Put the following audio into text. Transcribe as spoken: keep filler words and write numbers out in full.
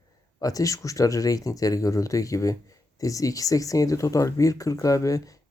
Ateş Kuşları reytingleri görüldüğü gibi dizi iki seksen yedi total bir kırk A B.